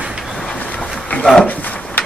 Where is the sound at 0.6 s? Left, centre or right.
Left.